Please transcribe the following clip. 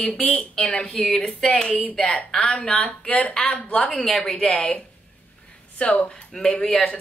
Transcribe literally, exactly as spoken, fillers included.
B, and I'm here to say that I'm not good at vlogging every day. So maybe I should